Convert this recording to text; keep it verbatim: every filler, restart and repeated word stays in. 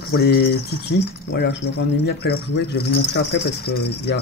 Pour les titis, voilà, je leur en ai mis après leurs jouets que je vais vous montrer après parce qu'il y a.